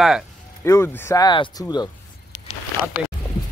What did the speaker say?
It was the size too though. I think.